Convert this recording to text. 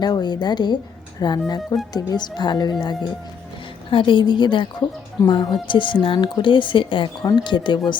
ওয়েদারে রান্না করতে বেশ ভালোই লাগে। আর এইদিকে দেখো মা হচ্ছে স্নান করে এসে এখন খেতে বসে।